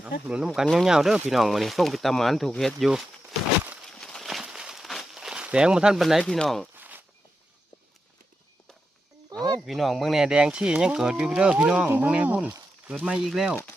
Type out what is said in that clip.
เอาหลุนน้ำกันยาวๆเด้อพี่น้องมื้อนี้ส่งไปตามหมานถูกเฮ็ดอยู่ แสงมาท่านปานไหนพี่น้อง เอาพี่น้องเบิ่งแน่แดงชี้ยังเกิดอยู่เด้อพี่น้องเบิ่งแน่พุ่นเกิดมาอีกแล้ว